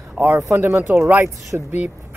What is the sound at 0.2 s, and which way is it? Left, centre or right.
Speech, right.